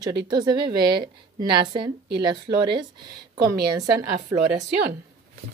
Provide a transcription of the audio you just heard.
Cachorritos de bebé nacen y las flores comienzan a floración.